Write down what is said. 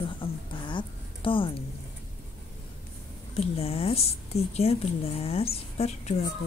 4 ton. Belas 13 per 20.